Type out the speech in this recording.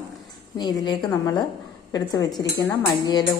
ഇനി ഇതിലേക്ക് നമ്മൾ എടുത്തു വെച്ചിരിക്കുന്ന മല്ലിയില.